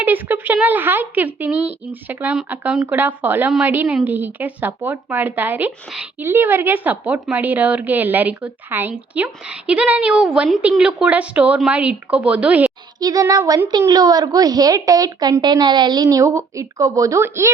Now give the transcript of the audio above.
ಡಿಸ್ಕ್ರಿಪ್ಷನಲ್ಲಿ ಹಾಕಿರ್ತೀನಿ. Instagram account ಕೂಡ ಫಾಲೋ ಮಾಡಿ, ನನಗೆ ಹೀಗೆ ಸಪೋರ್ಟ್ ಮಾಡ್ತಾಯಿರಿ. ಇಲ್ಲಿವರೆಗೆ ಸಪೋರ್ಟ್ ಮಾಡಿರೋರಿಗೆ ಎಲ್ಲರಿಗೂ thank you. ಇದನ್ನು ನೀವು ಒಂದು ತಿಂಗಳು ಕೂಡ ಸ್ಟೋರ್ ಮಾಡಿ ಇಟ್ಕೋಬೋದು. ಇದನ್ನು ಒಂದು ತಿಂಗಳವರೆಗೂ ಏರ್ ಟೈಟ್ ಕಂಟೈನರಲ್ಲಿ ನೀವು ಇಟ್ಕೋಬೋದು. ಈ.